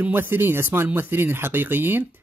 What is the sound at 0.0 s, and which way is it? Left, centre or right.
Speech, right.